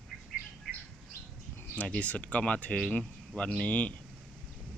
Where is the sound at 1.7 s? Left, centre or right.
Centre.